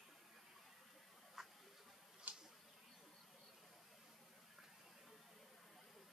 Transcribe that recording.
(no speech)